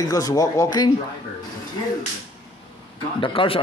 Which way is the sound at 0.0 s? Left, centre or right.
Centre.